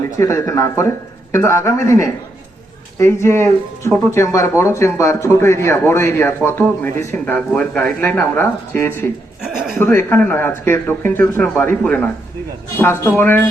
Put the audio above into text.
দিচ্ছি, এটা যাতে না করে। কিন্তু আগামী দিনে এই যে ছোট চেম্বার, বড় চেম্বার, ছোট এরিয়া, বড় এরিয়া, কত মেডিসিন রাখবো, এর গাইডলাইন আমরা চেয়েছি। শুধু এখানে নয়, আজকে দক্ষিণ চব্বিশ পরগনা বারুইপুরে নয়, স্বাস্থ্য ভবনে।